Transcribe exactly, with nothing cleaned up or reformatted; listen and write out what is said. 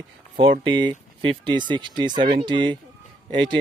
forty, fifty, sixty, seventy, eighty.